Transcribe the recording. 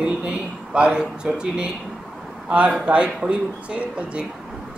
নেই, পায়ে চটি নেই, আর গায়ে খড়ি উঠছে। তা যে।